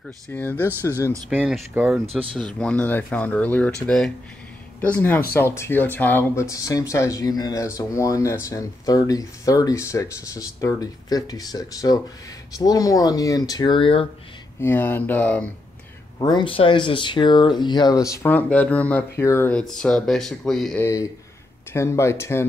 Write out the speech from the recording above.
Christina, this is in Spanish Gardens. This is one that I found earlier today. It doesn't have Saltillo tile, but it's the same size unit as the one that's in 3036. This is 3056. So it's a little more on the interior, and room sizes here. You have this front bedroom up here. It's basically a 10 by 10